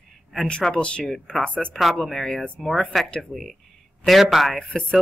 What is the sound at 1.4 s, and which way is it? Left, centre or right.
Speech, left.